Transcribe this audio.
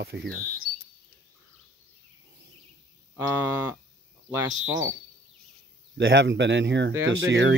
Off of here. Last fall. They haven't been in here this year